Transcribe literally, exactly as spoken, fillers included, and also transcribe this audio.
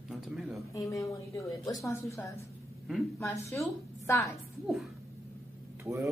No tomato. Amen when you do it. What's my shoe size? Hmm? My shoe size. Ooh. twelve.